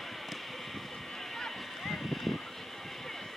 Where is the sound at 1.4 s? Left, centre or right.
Centre.